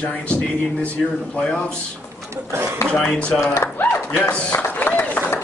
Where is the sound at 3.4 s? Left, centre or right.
Left.